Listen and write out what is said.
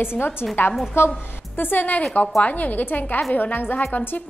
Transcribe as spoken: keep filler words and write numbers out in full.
Exynos chín tám một không. Từ xưa đến nay thì có quá nhiều những cái tranh cãi về hiệu năng giữa hai con chip.